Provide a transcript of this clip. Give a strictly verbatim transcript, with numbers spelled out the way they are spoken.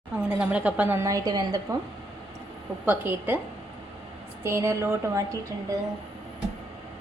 അങ്ങനെ നമ്മുടെ കപ്പ നന്നായിട്ട് വെന്തപ്പം ഉപ്പൊക്കെ ഇട്ട് സ്റ്റെയിനറിലോട്ട് മാറ്റിയിട്ടുണ്ട്.